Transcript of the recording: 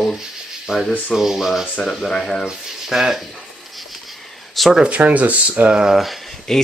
By this little setup that I have that sort of turns this AC.